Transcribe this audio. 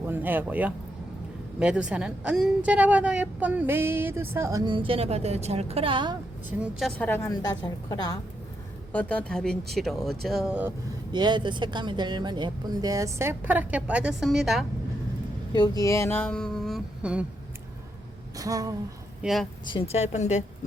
애고요. 메두사는 언제나 봐도 예쁜 메두사, 언제나 봐도 잘 커라. 진짜 사랑한다. 잘 커라. 어떤 다빈치 로즈, 얘도 색감이 들면 예쁜데 새파랗게 빠졌습니다. 여기에는 야, 진짜 예쁜데.